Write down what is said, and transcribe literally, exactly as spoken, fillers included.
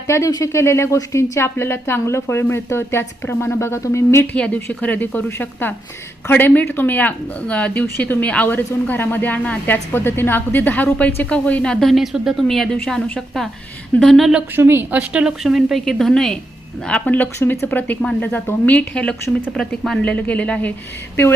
त्या दिवशी केलेल्या गोष्टींचे आपल्याला चांगलं फळ मिळतं. त्याचप्रमाणे बघा, तुम्ही मीठ या दिवशी खरेदी करू शकता. खडे मीठ तुम्ही या दिवशी तुम्ही आवर्जून घरामध्ये आणा. त्याच पद्धतीनं अगदी दहा रुपयाचे का होईना धनेसुद्धा तुम्ही या दिवशी आणू शकता. धनलक्ष्मी, अष्टलक्ष्मींपैकी धन आहे आपण लक्ष्मीचं प्रतीक मानलं जातो. मीठ हे लक्ष्मीचं प्रतीक मानलेलं गेलेलं आहे. पिवळ्या.